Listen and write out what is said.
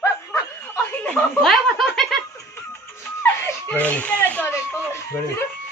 भयो।